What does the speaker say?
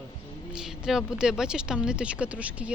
Треба буде, бачиш, там ниточка трошки є.